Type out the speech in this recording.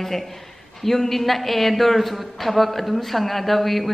ꯌꯨꯝꯗꯤ ꯅꯛꯑꯦ ꯑꯗꯨ ꯑꯣꯏꯔꯁꯨ ꯊꯕꯛ ꯑꯗꯨꯝ ꯁꯪꯅꯗꯕꯒꯤ।